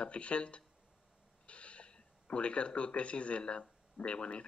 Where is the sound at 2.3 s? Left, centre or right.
Left.